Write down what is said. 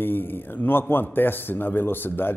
Não acontece na velocidade.